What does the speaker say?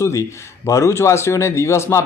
સુધી ભરૂચવાસીઓને દિવસમાં.